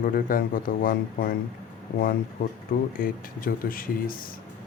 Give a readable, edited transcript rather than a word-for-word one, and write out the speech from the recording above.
লোডের কারেন্ট কত? 1.1428, যেহেতু সিরিজ।